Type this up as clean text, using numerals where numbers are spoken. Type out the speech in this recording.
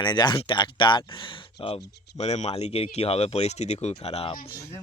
Manager, tractor সব, মানে মালিকের কি হবে, পরিস্থিতি খুব খারাপ।